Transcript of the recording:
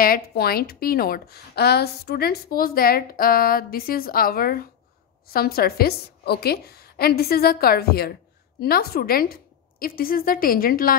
At point P naught. Students, suppose that this is our some surface, okay, and this is a curve here. Now student, if this is the tangent line.